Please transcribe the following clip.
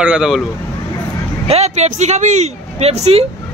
কথা বলবো। এ পেপসি খাবি? পেপসি?